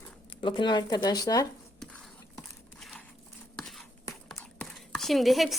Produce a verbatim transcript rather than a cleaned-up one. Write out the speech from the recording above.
Bakın arkadaşlar. Şimdi hepsi.